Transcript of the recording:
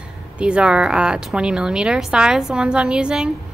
These are 20 millimeter size, the ones I'm using.